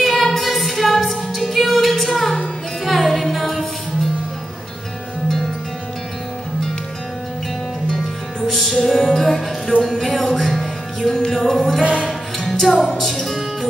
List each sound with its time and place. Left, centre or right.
0.0 s music: centre
7.9 s music: centre
11.1 s music: centre
11.3 s music: centre